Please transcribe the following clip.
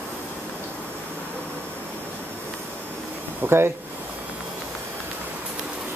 Okay.